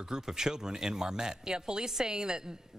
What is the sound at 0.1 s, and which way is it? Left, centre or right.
Speech, right.